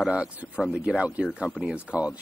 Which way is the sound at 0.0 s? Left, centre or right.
Centre.